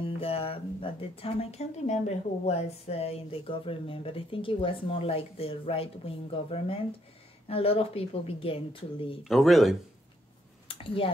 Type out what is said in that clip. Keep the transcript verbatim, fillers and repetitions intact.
Um, at the time, I can't remember who was uh, in the government, but I think it was more like the right-wing government. And a lot of people began to leave. Oh, really? Yeah.